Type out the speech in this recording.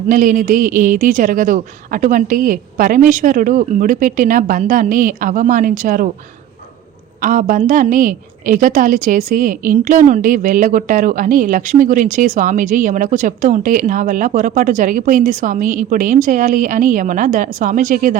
ఆజ్ఞ లేనిది ఏదీ జరగదు. అటువంటి పరమేశ్వరుడు ముడిపెట్టిన బంధాన్ని అవమానించారు. ఆ బంధాన్ని ఎగతాళి చేసి ఇంట్లో నుండి వెళ్ళగొట్టారు అని లక్ష్మి గురించి స్వామీజీ యమునకు చెప్తూ ఉంటే, నా వల్ల పొరపాటు జరిగిపోయింది స్వామి, ఇప్పుడు ఏం చేయాలి అని యమున స్వామీజీకి.